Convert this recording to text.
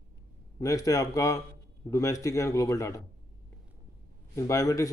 Next है आपका domestic and global data. In biometric.